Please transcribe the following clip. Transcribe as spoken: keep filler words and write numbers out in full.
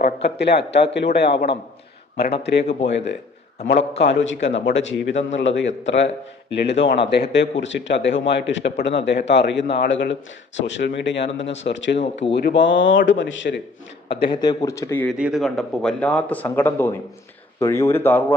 ഉറക്കത്തിലെ അറ്റാക്കിലൂടെ ആവണം മരണത്തിലേക്ക് പോയത്. നമ്മളൊക്കെ ആലോചിക്കുക, നമ്മുടെ ജീവിതം എന്നുള്ളത് എത്ര ലളിതമാണ്. അദ്ദേഹത്തെ കുറിച്ചിട്ട് അദ്ദേഹവുമായിട്ട് ഇഷ്ടപ്പെടുന്ന, അദ്ദേഹത്തെ അറിയുന്ന ആളുകൾ സോഷ്യൽ മീഡിയ ഞാനൊന്നിങ്ങനെ സെർച്ച് ചെയ്ത് നോക്കി, ഒരുപാട് മനുഷ്യർ അദ്ദേഹത്തെ കുറിച്ചിട്ട് എഴുതിയത് കണ്ടപ്പോൾ വല്ലാത്ത സങ്കടം തോന്നി. തൊഴിയൂർ ദാറുൽ.